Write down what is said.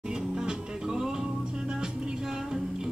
Tante cose da sbrigare.